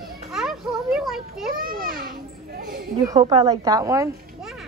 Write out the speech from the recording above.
I hope you like this one. You hope I like that one? Yeah.